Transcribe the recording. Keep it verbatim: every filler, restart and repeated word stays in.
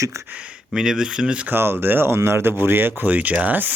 Küçük minibüsümüz kaldı. Onları da buraya koyacağız.